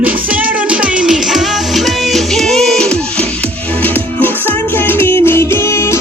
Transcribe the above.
ลูกเสือรุ่นใหม่ไม่อาบไม่พี พวกสารเคมีไม่ดี